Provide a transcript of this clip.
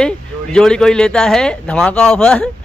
जोड़ी कोई लेता है धमाका ऑफर।